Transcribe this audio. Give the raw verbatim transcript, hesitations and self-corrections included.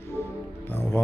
Então vamos.